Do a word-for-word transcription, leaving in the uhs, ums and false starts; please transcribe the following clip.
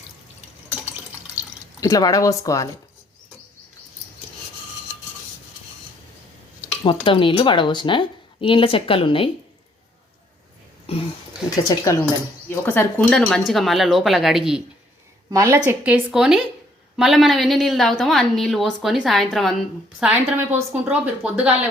ఇట్లా వడపోసుకోవాలి. మొత్తం నీళ్ళు వడపోసిన. ఇంట్లో చెక్కలు ఉన్నాయి, ఇట్లా చెక్కలు ఉందని. ఒకసారి కుండను మంచిగా మళ్ళీ లోపల కడిగి మళ్ళీ చెక్కేసుకొని మళ్ళీ మనం ఎన్ని నీళ్ళు తాగుతామో అన్ని నీళ్ళు పోసుకొని సాయంత్రం సాయంత్రమే పోసుకుంటారో మీరు పొద్దుగాలనే.